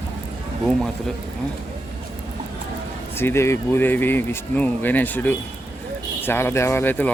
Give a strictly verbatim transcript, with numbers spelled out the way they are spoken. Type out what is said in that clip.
భూమాతలు, ఆ? శ్రీదేవి, భూదేవి, విష్ణు, గణేశుడు, చాలా దేవాలయాలు అయితే.